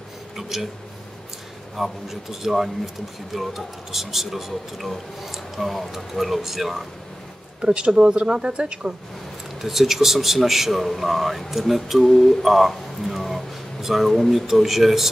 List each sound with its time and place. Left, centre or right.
0.4 s a sound: centre
1.8 s speech: centre
7.6 s speech: right
9.6 s a man's voice: centre